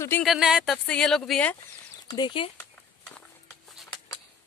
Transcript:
Shooting करने आए तब से ये लोग भी है। देखिए।